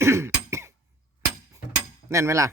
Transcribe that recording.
แน่นไหมล่ะ?